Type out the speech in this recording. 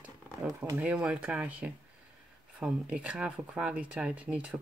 Ook wel een heel mooi kaartje van ik ga voor kwaliteit, niet voor